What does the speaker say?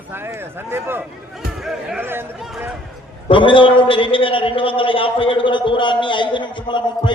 9వ round 2250 అడుగుల దూరాన్ని 5 నిమిషముల 30.